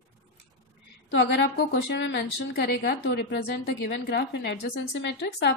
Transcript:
तो अगर आपको क्वेश्चन में मेंशन करेगा तो represent the given graph in adjacency matrix, आप।